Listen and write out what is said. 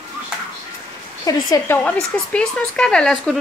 Kan du sætte dig over, vi skal spise nu, skat, eller skulle du